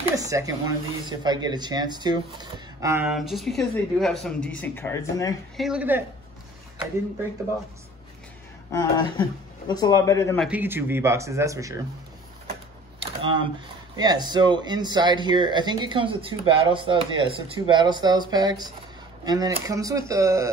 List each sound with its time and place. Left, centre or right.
0.0 s speech: centre
5.6 s a woman's voice: centre
8.7 s speech: centre
10.4 s speech: centre
13.0 s a sound: centre
13.9 s speech: centre